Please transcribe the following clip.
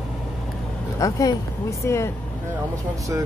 Okay, we see it. Okay, I almost went 6.